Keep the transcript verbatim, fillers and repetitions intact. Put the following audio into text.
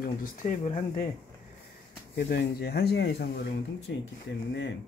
정도 스테이블한데 그래도 이제 한 시간 이상 걸으면 통증이 있기 때문에.